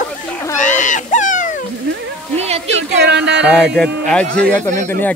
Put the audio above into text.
Mira, aquí quiero andar. Ay, sí, yo también tenía.